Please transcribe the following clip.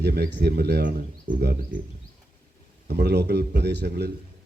Maxi MLA ആണ് ഉദ്ഘാടനം ചെയ്യുന്നത്. നമ്മുടെ ലോക്കൽ പ്രദേശങ്ങളിൽ.